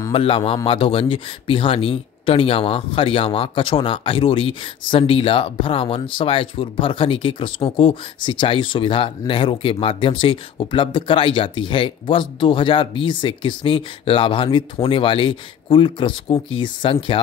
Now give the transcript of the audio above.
मल्लावा, माधोगंज, पिहानी, टणियावा, हरियावा, कछौना, अहिरोरी, संडीला, भरावन, सवायजपुर, भरखनी के कृषकों को सिंचाई सुविधा नहरों के माध्यम से उपलब्ध कराई जाती है। वर्ष 2020-21 में लाभान्वित होने वाले कुल कृषकों की संख्या